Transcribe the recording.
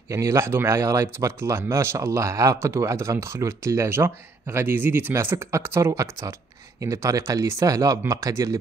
يعني لاحظوا معايا رايب تبارك الله ما شاء الله عاقد، وعاد غندخلوه للثلاجه غادي يزيد يتماسك أكثر وأكثر. يعني الطريقة اللي سهلة بمقادير اللي.